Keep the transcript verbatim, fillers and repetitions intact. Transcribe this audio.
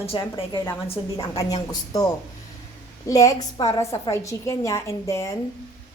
Siyempre, kailangan sundin ang kanyang gusto. Legs para sa fried chicken niya and then